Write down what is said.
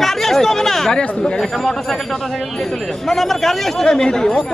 গাড়ি আসতে হবে না, গাড়ি আসতে হবে, একটা মোটরসাইকেল টোটোসাইকেল নিয়ে চলে যাবে। না না, আমার গাড়ি আসতে হবে। মেহেদি।